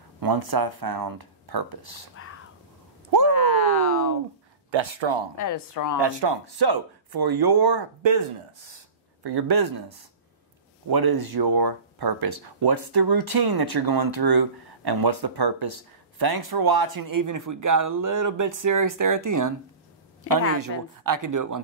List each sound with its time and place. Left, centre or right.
0.2 s speech: right
2.2 s a sound: left
4.6 s speech: right
5.4 s a woman's voice: left
5.9 s speech: right
9.2 s speech: right
20.5 s speech: right